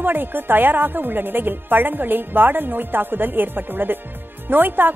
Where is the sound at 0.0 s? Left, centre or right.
Right.